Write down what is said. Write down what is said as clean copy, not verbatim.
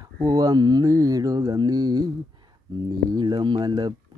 വന്നിടുക നീ നീലമല.